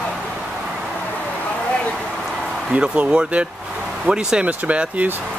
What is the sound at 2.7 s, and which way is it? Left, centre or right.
Speech, centre.